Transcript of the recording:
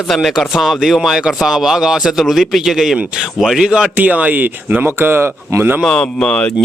തന്നെ കർത്താവ്, ദൈവമായ കർത്താവ് ആകാശത്തിൽ ഉദിപ്പിക്കുകയും വഴികാട്ടിയായി നമുക്ക്.